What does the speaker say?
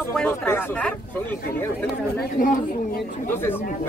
Puedo trabajar. Son ingenieros, ustedes. Entonces,